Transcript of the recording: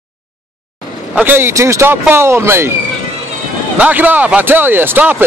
Okay, you two, stop following me. Knock it off, I tell you, stop it.